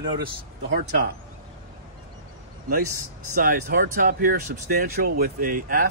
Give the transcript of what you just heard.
Notice the hardtop. Nice sized hardtop here, substantial with a aft.